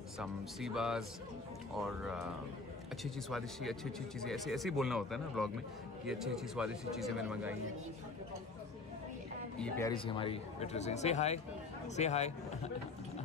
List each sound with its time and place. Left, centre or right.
0.2 s speech: centre
9.6 s speech: centre